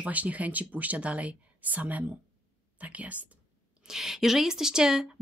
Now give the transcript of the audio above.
Właśnie chęci pójścia dalej samemu. Tak jest. Jeżeli jesteście